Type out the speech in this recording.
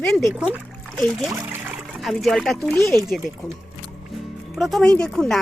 দেখুন, এই যে আমি জলটা তুলি, এই যে দেখুন, প্রথমেই দেখুন না।